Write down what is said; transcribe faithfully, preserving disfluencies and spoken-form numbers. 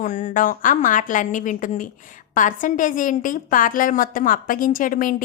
ఉండడం ఆ మాటలన్నీ వింటుంది. పర్సంటేజ్ ఏంటి, పార్లర్ మొత్తం అప్పగించేయడం ఏంటి?